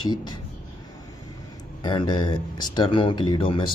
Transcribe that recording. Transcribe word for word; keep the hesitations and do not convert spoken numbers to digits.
Sheath and uh, sternocleidomastoid.